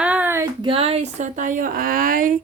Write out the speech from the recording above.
Alright guys, so tayo ay